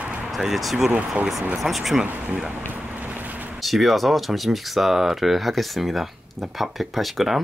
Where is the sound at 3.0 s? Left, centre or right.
Right.